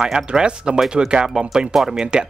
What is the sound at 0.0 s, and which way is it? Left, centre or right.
Speech, centre.